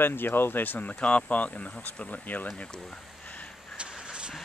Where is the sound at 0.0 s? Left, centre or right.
Left.